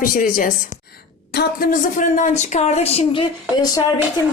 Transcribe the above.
Pişireceğiz. Tatlımızı fırından çıkardık. Şimdi şerbetin.